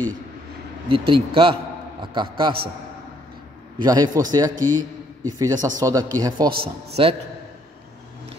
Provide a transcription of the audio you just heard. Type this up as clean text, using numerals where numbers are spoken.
De trincar a carcaça, já reforcei aqui e fiz essa solda aqui reforçando, certo?